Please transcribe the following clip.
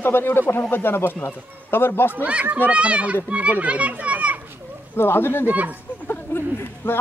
तपाईँहरू एउटा कोठामा कतिजना बस्नु भएको छ? तपाईँहरू बस्ने, सुत्ने र खाने ठाउँ देखाइदिनु, कसले देखाइदिनु? ल हजुरले पनि देखाइदिनुहोस्। ल।